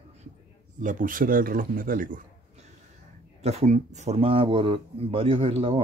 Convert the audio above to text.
La pulsera del reloj metálico. Está formada por varios eslabones.